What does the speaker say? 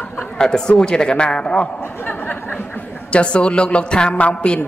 ហើយទៅសួរជាតកណាទាំងអស់។ ចុះសួរលោក លោកថាម៉ោង2។